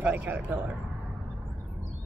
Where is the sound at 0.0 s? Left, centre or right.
Right.